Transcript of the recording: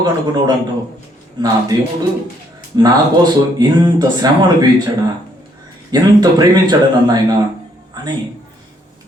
అనుకున్నాడు అంటావు, నా దేవుడు నా కోసం ఇంత శ్రమ అనుభవించాడా, ఎంత ప్రేమించాడా నన్ను ఆయన అని.